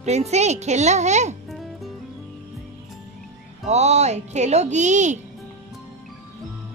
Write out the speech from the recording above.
प्रिंसी खेलना है? ओए खेलोगी?